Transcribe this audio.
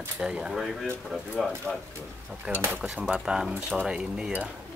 Aja ya. Oke, untuk kesempatan sore ini ya.